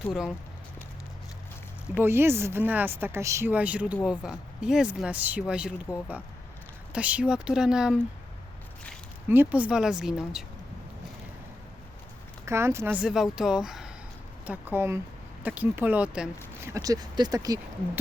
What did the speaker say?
Naturą. Bo jest w nas taka siła źródłowa. Jest w nas siła źródłowa. Ta siła, która nam nie pozwala zginąć. Kant nazywał to takim polotem. Znaczy, to jest taki